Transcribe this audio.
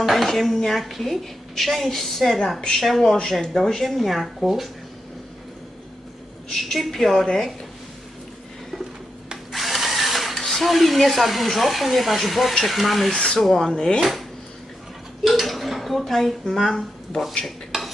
Ziemniaki, część sera przełożę do ziemniaków, szczypiorek, soli nie za dużo, ponieważ boczek mamy słony. I tutaj mam boczek.